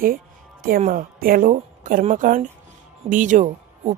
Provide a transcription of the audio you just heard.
તેમાં પહેલો કર્મકાંડ, બીજો.